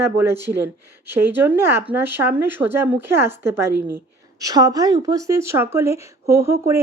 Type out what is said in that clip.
বলেছিলেন, সেই জন্যে আপনার সামনে সোজা মুখে আসতে পারিনি। সভায় উপস্থিত সকলে হো হো করে।